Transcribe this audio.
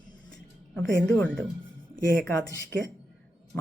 അപ്പോൾ എന്തുകൊണ്ടും ഈ ഏകാദശിക്ക്.